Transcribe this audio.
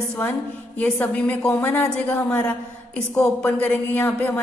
1, ये सभी में कॉमन आ जाएगा हमारा। इसको ओपन करेंगे, यहाँ पे हमारा।